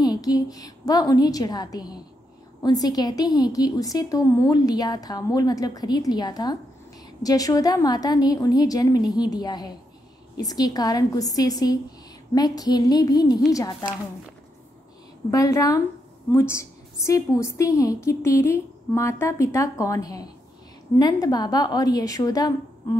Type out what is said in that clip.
हैं कि वह उन्हें चिढ़ाते हैं, उनसे कहते हैं कि उसे तो मोल लिया था, मोल मतलब खरीद लिया था, जशोदा माता ने उन्हें जन्म नहीं दिया है। इसके कारण गुस्से से मैं खेलने भी नहीं जाता हूँ। बलराम मुझसे पूछते हैं कि तेरे माता पिता कौन हैं? नंद बाबा और यशोदा।